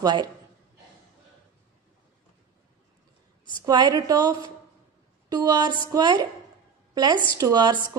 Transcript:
Square root of 2r square plus 2r square.